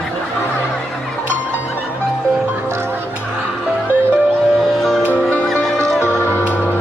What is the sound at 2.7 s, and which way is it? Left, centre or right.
Music, right.